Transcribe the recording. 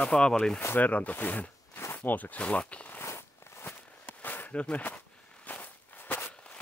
Paavalin verranto siihen Mooseksen lakiin. Jos me